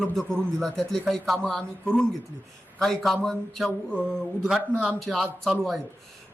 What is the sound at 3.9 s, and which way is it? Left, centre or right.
Speech, centre.